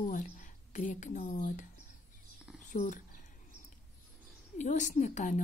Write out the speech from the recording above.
کرٛیٚکہٕ ناد۔ ژوٚر۔ یۄس نہٕ کَنہٕ۔